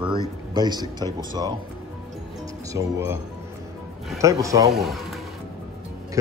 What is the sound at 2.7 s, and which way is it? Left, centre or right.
Speech, centre.